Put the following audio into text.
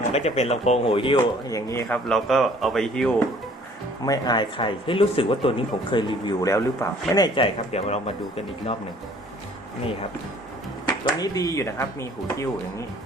มันก็จะเป็นลำโพงหูหิ้วอย่างนี้ครับ เราก็เอาไปหิ้ว ไม่อายใครเฮ้ยรู้สึกว่าตัวนี้ผมเคยรีวิวแล้วหรือเปล่า ไม่แน่ใจครับ เดี๋ยวเรามาดูกันอีกรอบหนึ่ง นี่ครับ ตัวนี้ดีอยู่นะครับ มีหูหิ้วอย่างนี้